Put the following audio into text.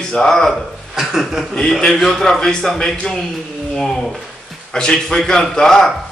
Risada. E teve outra vez também que a gente foi cantar.